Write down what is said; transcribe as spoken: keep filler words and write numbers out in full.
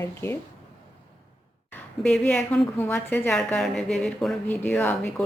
আর কি। বেবি এখন ঘুমাচ্ছে, যার কারণে বেবির কোনো ভিডিও আমি।